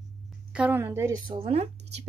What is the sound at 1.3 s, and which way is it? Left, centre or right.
Speech, right.